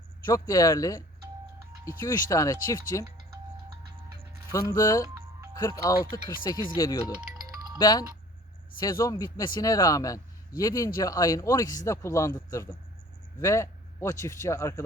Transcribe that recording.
Çok değerli 2-3 tane çiftçim fındığı 46-48 geliyordu. Ben sezon bitmesine rağmen 7. ayın 12'sinde kullandırttırdım. Ve o çiftçi arkadaş.